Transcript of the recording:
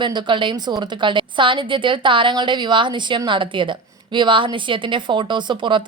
ബന്ധുക്കളുടെയും സുഹൃത്തുക്കളുടെയും സാന്നിധ്യത്തിൽ താരങ്ങളുടെ വിവാഹ നിശ്ചയം നടത്തിയത്. വിവാഹ നിശ്ചയത്തിന്റെ ഫോട്ടോസ് പുറത്തു.